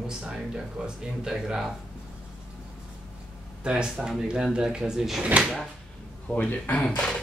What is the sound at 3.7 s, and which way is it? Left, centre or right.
Speech, centre.